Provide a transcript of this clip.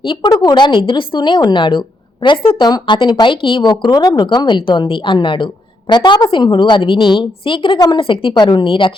ఇప్పుడు కూడా నిద్రిస్తూనే ఉన్నాడు. ప్రస్తుతం అతని పైకి ఓ క్రూర మృగం వెళ్తోంది అన్నాడు. ప్రతాపసింహుడు అది విని శీఘ్రగమన శక్తిపరుణ్ణి.